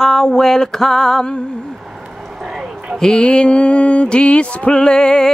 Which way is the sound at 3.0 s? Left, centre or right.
Centre.